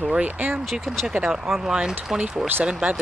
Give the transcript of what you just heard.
And you can check it out online 24/7 by